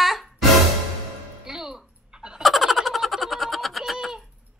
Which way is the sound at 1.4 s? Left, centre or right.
Centre.